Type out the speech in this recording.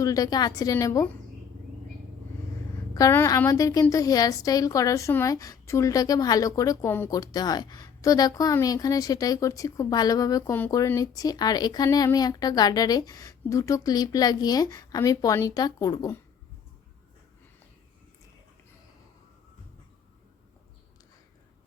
চুলটাকে আঁচড়ে নেব, কারণ আমাদের কিন্তু হেয়ার স্টাইল করার সময় চুলটাকে ভালো করে কম করতে হয়। তো দেখো আমি এখানে সেটাই করছি, খুব ভালোভাবে কম করে নিচ্ছি। আর এখানে আমি একটা গার্ডারে দুটো ক্লিপ লাগিয়ে আমি পনিটা করব।